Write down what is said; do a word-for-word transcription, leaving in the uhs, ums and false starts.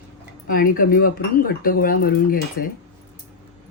पाणी कमी वापरून घट्ट गोळा मळून घ्यायचा आहे.